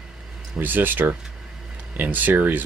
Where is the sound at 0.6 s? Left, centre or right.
Right.